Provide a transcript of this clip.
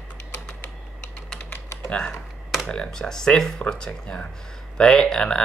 Nah, kalian bisa save projectnya. Baik, anak.